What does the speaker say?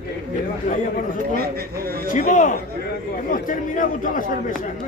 Playa para nosotros. ¡Chivo! Hemos terminado con todas las cervezas.